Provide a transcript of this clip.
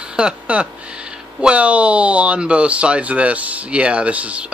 Well, on both sides of this, yeah, this is